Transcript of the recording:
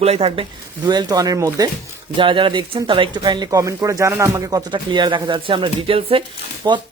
থাকবে ডুয়েল টনের মধ্যে। যারা যারা দেখছেন তারা একটু কাইন্ডলি কমেন্ট করে জানান আমাকে কতটা ক্লিয়ার দেখা যাচ্ছে। আমরা ডিটেলসে।